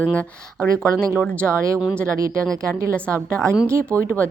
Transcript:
அப்படியே குழந்தைங்களோட ஜாலியாக ஊஞ்சல் ஆடிட்டு அங்கே கேன்டீனில் சாப்பிட்டு அங்கேயே போயிட்டு.